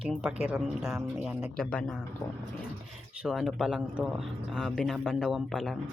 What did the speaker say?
Aking pakiramdam, ayan, naglaba na ako. Ayan. So ano pa lang to, binabanlawan pa lang.